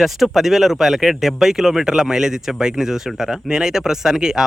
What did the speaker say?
Just 10,000 రూపాయలకే 70 కిలోమీటర్ల mileage ఇచ్చే బైక్ ని చూసి ఉంటారా? నేనైతే ప్రస్తుతానికి ఆ